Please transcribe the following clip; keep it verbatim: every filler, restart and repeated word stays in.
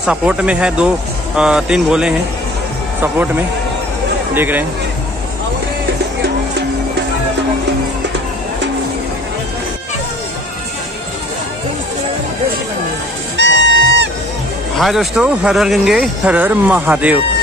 Support में है, दो आ, तीन भोले हैं सपोर्ट में, देख रहे हैं। हाय दोस्तों, हर हर गंगे हर हर महादेव।